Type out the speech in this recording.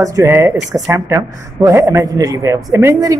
जो है इसका सिम्पटम वो है imaginary waves. Imaginary.